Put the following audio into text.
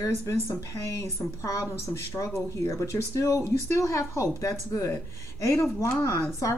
There's been some pain, some problems, some struggle here, but you still have hope. That's good. Eight of Wands. So I